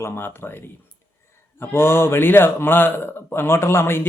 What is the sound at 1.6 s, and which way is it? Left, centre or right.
Speech, left.